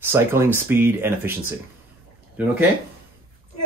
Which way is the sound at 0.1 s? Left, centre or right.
Centre.